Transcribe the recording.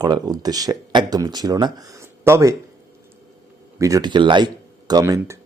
করার উদ্দেশ্যে একদমই ছিল না। তবে ভিডিওটিকে লাইক, কমেন্ট।